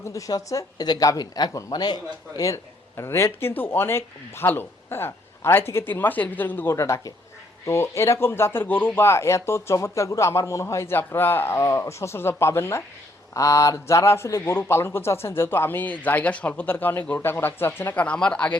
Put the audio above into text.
কিন্তু সে হচ্ছে এই যে গাভীন এখন, মানে এর রেট কিন্তু অনেক ভালো। হ্যাঁ, 2.5 থেকে 3 মাস এর ভিতরে কিন্তু গরুটা ডাকে। তো এরকম জাতের গরু বা এত চমৎকার গরু আমার মনে হয় যে আপনারা সচরাচর পাবেন না। আর যারা আসলে গরু পালন করতে চাচ্ছেন, যেহেতু আমি জায়গা স্বল্পতার কারণে গরুটা এখন রাখতে চাচ্ছি না, কারণ আমার আগে।